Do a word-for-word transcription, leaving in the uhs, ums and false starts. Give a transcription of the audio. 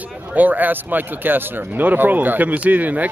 Or ask Michael Kastner. Not a problem. Can we see it in action?